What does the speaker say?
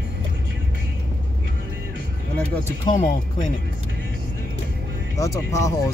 Gonna go to Como Clinic. Lots of potholes.